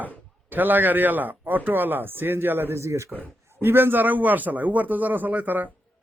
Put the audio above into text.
ঠেলা গাড়িওয়ালা, অটোওয়ালা, সিএনজি ওয়ালাদের জিজ্ঞেস করেন। ইভেন যারা উবার চালায়, উবার তো যারা চালায় তারা।